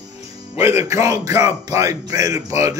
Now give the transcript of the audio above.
Where the con can't paid better by.